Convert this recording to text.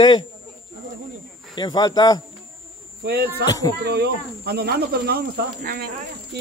¿Quién falta? Fue el saco, creo yo. Ah, no, Nano, pero Nano no está.